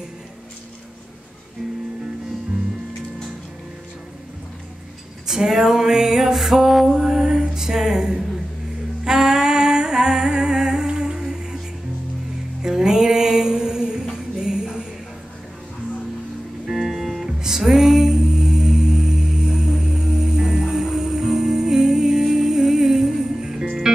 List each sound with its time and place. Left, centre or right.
5.2 s music: centre
9.0 s a sound: centre
12.6 s music: centre
16.6 s music: centre